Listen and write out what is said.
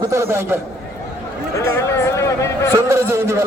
குத்தலுக்கு வாங்க. சுந்தர ஜெயந்தி.